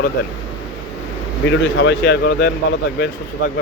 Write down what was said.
করে দেন, ভিডিওটি সবাই শেয়ার করে দেন। ভালো থাকবেন, সুস্থ থাকবেন।